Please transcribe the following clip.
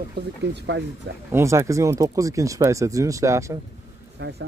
9 ikkinchi pozitsiya. 18 ga 19 ikkinchi pozitsiya. Tuzukmi, ishlar yaxshimi? 80.